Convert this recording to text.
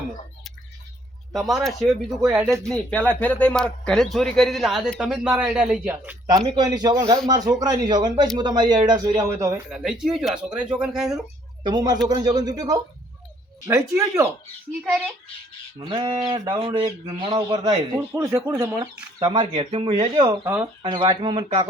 તમારા સિવાય બીજું કોઈ એડે જ નહીં. પેલા ફેરે તમે મારા ઘરે જ ચોરી કરી હતી ને આજે તમે જ મારા એડા લઈ ગયા છો. તમે કોઈની શોગન ખાવ, મારા છોકરાની શોગન, બસ હું તમારી એડા ચોર્યા હોય તો હવે. એટલે લઈ ગયો જો આ છોકરાની ચોકન ખાય છે તો? તો હું મારા છોકરાની શોગન છૂટી ખાઉં? લઈ ગયો જો. શી ખરે? મને ડાઉન એક મોણા ઉપર થાય છે. કોણ કોણ છે, કોણ છે મોણા? તમારા ઘેરથી હું હેજો અને વાટમાં મને કાકો.